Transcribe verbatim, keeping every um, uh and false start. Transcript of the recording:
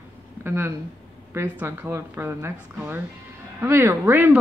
And then based on color for the next color. I made a rainbow.